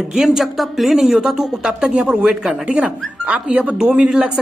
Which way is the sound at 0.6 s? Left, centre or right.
Centre.